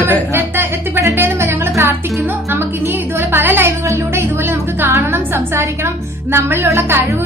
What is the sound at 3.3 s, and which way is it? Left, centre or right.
Music, right.